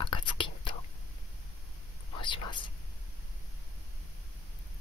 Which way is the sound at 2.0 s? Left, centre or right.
Left.